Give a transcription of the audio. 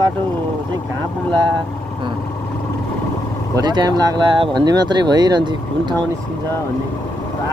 बाटो चाहिँ कहाँ पुग्ला, कति टाइम लाग्ला भन्ने मात्रै भइरहन्थ्यो, कुन ठाउँ निस्किन्छ भन्ने।